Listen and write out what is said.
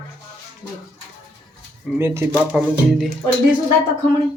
મેથી બાફા મૂકી દીધી. ઓલી બીજું દાંત ખમણી.